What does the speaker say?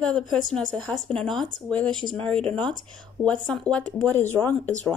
The person was her husband or not, whether she's married or not, what is wrong is wrong.